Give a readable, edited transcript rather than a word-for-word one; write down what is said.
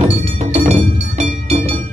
(no speech)